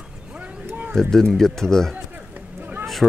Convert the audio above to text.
It didn't get to the short.